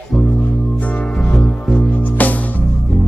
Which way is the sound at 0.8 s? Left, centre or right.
Left.